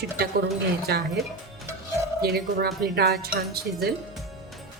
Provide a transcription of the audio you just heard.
शिट्ट्या करून घ्यायच्या आहेत, जेणेकरून आपली डाळ छान शिजेल.